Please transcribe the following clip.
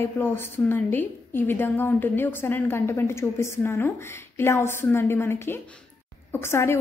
టైప్లో వస్తుందండి. ఈ విధంగా ఉంటుంది. ఒకసారి నేను గంట పెంట చూపిస్తున్నాను. ఇలా వస్తుందండి మనకి. ఒకసారి.